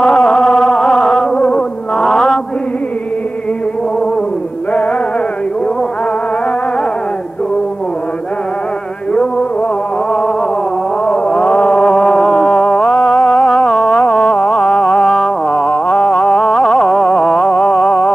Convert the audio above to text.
عظيم لا يحد ولا يرام.